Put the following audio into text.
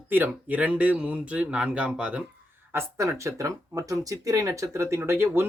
உத்திரம் 2, 3, 4ஆம் பாதம், அஸ்த நட்சத்திரம் மற்றும் சித்திரை நட்சத்திரத்தினுடைய